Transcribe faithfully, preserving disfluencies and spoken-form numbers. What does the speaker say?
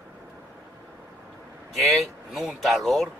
De nunta lor.